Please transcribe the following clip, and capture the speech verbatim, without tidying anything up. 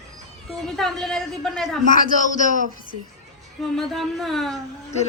तुम्ही थांबले नाही तर ती पण नाही थांबणार. माझं उद्या ऑफिस आहे. मम्मा, थांब ना.